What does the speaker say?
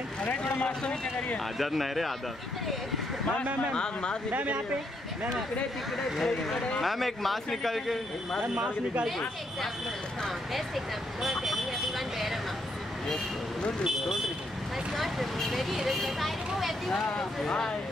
अरे थोड़ा मास्क तो नीचे करिए। आजाद नहीं रे आधा। Ma'am ma'am ma'am यहाँ पे, मैम इकडे तिकडे। मैम एक मास्क निकाल के, मैम मास्क निकाल के। Best example, हाँ, best example. No, I'm telling everyone wear a mask. Don't remove. Must not remove. Very irresponsible. I remove everyone.